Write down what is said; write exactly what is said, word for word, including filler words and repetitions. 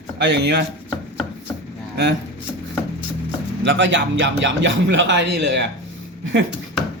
เอาอย่างนี้ไหม นะ แล้วก็ยำยำยำยำแล้วก็ไอ้นี่เลยอ่ะ